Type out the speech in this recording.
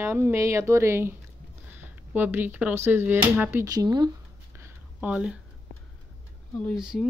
Amei, adorei. Vou abrir aqui pra vocês verem rapidinho. Olha. A luzinha.